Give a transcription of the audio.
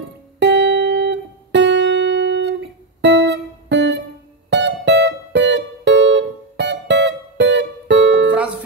Frase